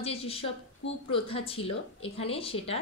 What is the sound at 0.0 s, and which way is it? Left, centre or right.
Speech, centre.